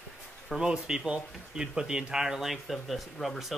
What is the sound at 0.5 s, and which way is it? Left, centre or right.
Speech, centre.